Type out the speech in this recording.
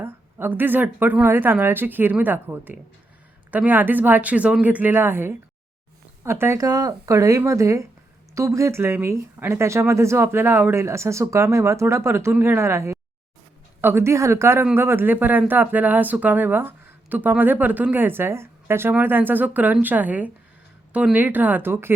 अगदी झटपट होणारी तांदळाची खीर मी दाखवते. तर मी आधीच भात शिजवून घेतलेला आहे. आता एका कढईमध्ये तूप घेतलं आहे मी आणि त्याच्यामध्ये जो आपल्याला आवडेल असा सुकामेवा थोडा परतून घेणार आहे. अगदी हलका रंग बदलेपर्यंत आपल्याला हा सुकामेवा तुपामध्ये परतून घ्यायचा आहे. त्याच्यामुळे त्यांचा जो क्रंच आहे तो नीट राहतो. खीर.